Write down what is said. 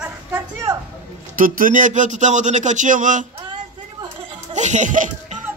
Kaçıyor. Tuttuğunu yapıyor, tutamadığını kaçıyor mu? Aa, seni bu.